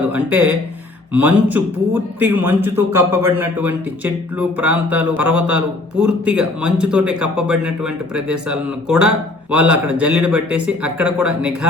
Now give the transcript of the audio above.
అంటే మంచు పూర్తిగా మంచుతో కప్పబడినటువంటి చెట్లు, ప్రాంతాలు, పర్వతాలు పూర్తిగా మంచుతోటి కప్పబడినటువంటి ప్రదేశాలను కూడా వాళ్ళు అక్కడ జల్లెడ పట్టేసి అక్కడ కూడా నిఘా.